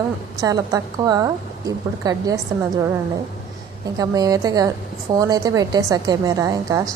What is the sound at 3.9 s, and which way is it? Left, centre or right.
A woman's voice, centre.